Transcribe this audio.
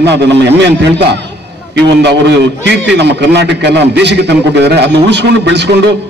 ಅದು ನಮ್ಮ ಹೆಮ್ಮೆ ಅಂತ ಹೇಳ್ತಾ ಈ ಒಂದು ಅವರು ಕೀರ್ತಿ ನಮ್ಮ ಕರ್ನಾಟಕಕ್ಕೆಲ್ಲ ನಮ್ಮ ದೇಶಕ್ಕೆ ತಂದುಕೊಟ್ಟಿದ್ದಾರೆ. ಅದನ್ನ ಉಳಿಸ್ಕೊಂಡು ಬೆಳೆಸ್ಕೊಂಡು.